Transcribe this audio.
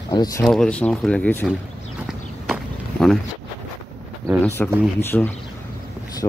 अझ 6 बजेसम्म खुलेकै छैन भने हेर्न सक्नुहुन्छ।